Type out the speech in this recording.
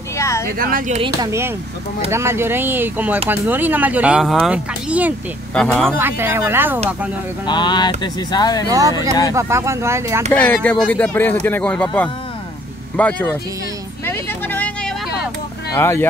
Le da mal de orín también. Le da mal de orín y como cuando uno orina mal de orín, es caliente. Ajá. No aguanta de volado, va, cuando Ah, este sí sabe. No, porque mi papá cuando antes. ¿Qué poquita experiencia tiene con el papá? Bacho. Sí. ¿Me viste cuando ven ahí abajo? Ah, ya.